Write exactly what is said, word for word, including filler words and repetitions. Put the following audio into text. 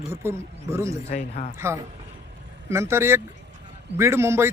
भरपूर भरून जाईल. जाईल हां. हा, नंतर एक बीड मुंबई.